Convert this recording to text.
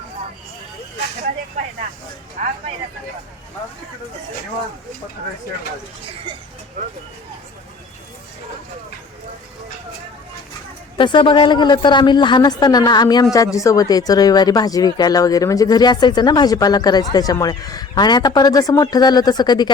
तसं बघायला गेलं तर आम्ही लहान असताना ना आम्ही आमच्या आजीसोबत यायचो रविवारी भाजी विकायला वगैरे, म्हणजे घरी असायचं ना भाजीपाला करायचं त्याच्यामुळे. आणि आता परत जसं मोठं झालं तसं कधी.